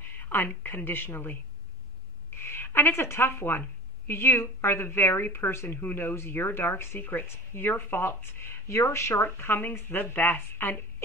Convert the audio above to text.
unconditionally. And it's a tough one. You are the very person who knows your dark secrets, your faults, your shortcomings the best. And